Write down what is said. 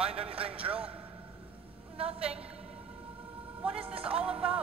Find anything, Jill? Nothing. What is this all about?